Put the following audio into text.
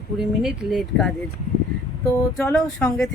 20 minute late কাজের। তো চলো সঙ্গে।